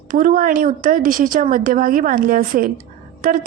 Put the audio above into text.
पूर्व आणि उत्तर दिशेच्या मध्यभागी बांधले असेल तर.